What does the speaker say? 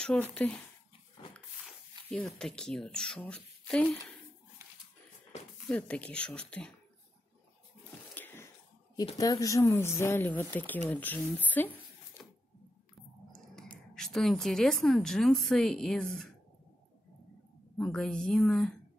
Шорты. И вот такие вот шорты. И вот такие шорты. И также мы взяли вот такие вот джинсы. Что интересно, джинсы из магазина.